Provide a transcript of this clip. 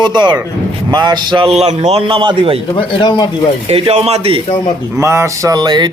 কবুতর মাশাআল্লাহ, নর না মাদি ভাই? এটাও মাদি ভাই। এটাও মাদি। এটাও মাদি। মাশাআল্লাহ।